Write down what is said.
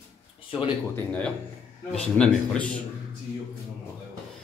Sur les côtés هنايا باش الماء ما يخرجش.